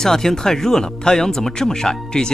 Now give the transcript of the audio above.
夏天太热了，太阳怎么这么晒？这些。